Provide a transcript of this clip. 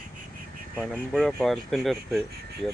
പനമ്പുഴ പാലത്തിന്റെ അടുത്ത്.